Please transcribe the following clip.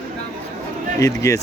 ঈদ গিয়েছে।